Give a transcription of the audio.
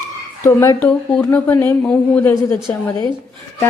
Tomato पूर्णपणे मऊ होऊ द्यायचे त्याच्यामध्ये.